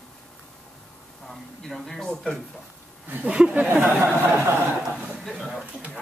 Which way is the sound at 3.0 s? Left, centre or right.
Right.